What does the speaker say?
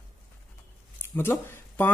मतलब।